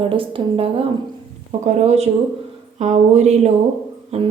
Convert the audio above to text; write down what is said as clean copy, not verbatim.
గడుస్తుండగా ఒకరోజు ఆ ఊరిలో.